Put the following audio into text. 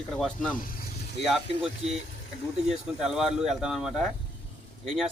ఇక్కడికి వస్తున్నాము. ఈ ఆప్టింగ్కి వచ్చి ఇక్కడ డ్యూటీ చేసుకుని తెల్లవార్లు వెళ్తామన్నమాట. ఏం చేస్తాం?